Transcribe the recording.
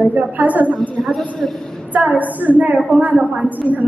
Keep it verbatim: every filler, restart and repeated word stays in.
一个拍摄场景，它就是在室内昏暗的环境，可能。